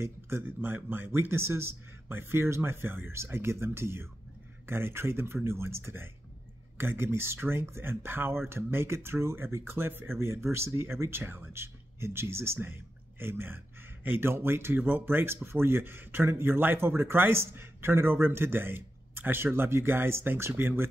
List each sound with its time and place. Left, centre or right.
0.4 s speech: right